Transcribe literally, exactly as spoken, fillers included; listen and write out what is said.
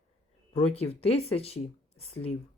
Проти тисячі слів.